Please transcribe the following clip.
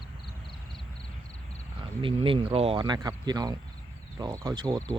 นิ่งๆรอนะครับ พี่น้อง รอเขาโชว์ตัว